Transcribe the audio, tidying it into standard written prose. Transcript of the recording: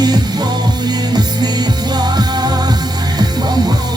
Воїн світла, вам.